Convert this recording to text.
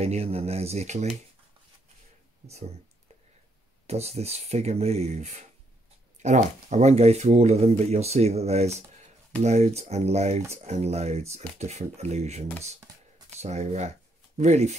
And there's Italy. So, does this figure move? And I won't go through all of them, but you'll see that there's loads and loads and loads of different illusions. So really